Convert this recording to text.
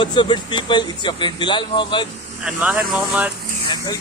What's up, people? It's your friend Bilal Mohammed and Mahir Mohammed. And